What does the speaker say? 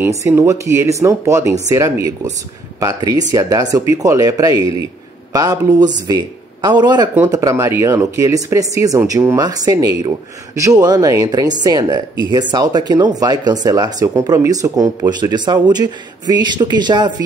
Insinua que eles não podem ser amigos. Patrícia dá seu picolé para ele. Pablo os vê. Aurora conta para Mariano que eles precisam de um marceneiro. Joana entra em cena e ressalta que não vai cancelar seu compromisso com o posto de saúde, visto que já havia